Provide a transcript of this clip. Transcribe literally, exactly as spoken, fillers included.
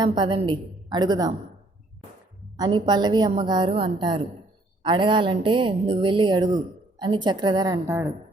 పదండి అడుగుదాం అని పల్లవి అమ్మగారు అంటారు. అడగాలంటే నువ్వెళ్ళి అడుగు అని చక్రధర్ అంటాడు.